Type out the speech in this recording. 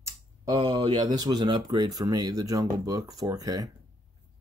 Oh, yeah, this was an upgrade for me, The Jungle Book 4K.